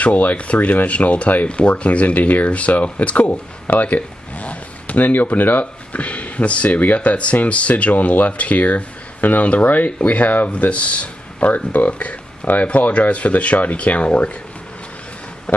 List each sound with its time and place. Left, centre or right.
0.0 s speech: left
3.3 s speech: left
5.9 s speech: left
7.0 s speech: left
11.5 s speech: left
11.9 s speech: left